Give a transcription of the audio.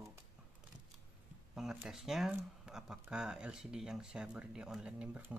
Mengetesnya apakah LCD yang saya beli di online ini berfungsi.